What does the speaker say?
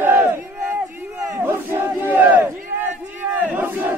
جیوے جیوے۔ مرشد جیوے۔ جیوے جیوے۔ مرشد۔